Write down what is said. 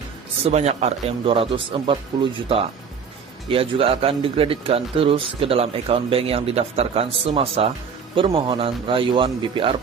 Sebanyak RM240 juta. Ia juga akan dikreditkan terus ke dalam akaun bank yang didaftarkan semasa permohonan rayuan BPR.